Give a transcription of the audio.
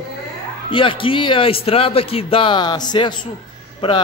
E aqui é a estrada que dá acesso para